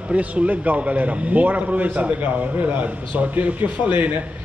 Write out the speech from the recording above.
Preço legal, galera. Bora aproveitar. Coisa legal, é verdade, pessoal. O que eu falei, né?